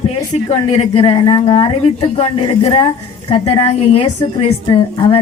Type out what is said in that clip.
பேசிக்கொண்டிருக்கிற, நாங்கள் அறிவித்துக் கொண்டிருக்கிற கர்த்தராகிய இயேசு கிறிஸ்து அவர்.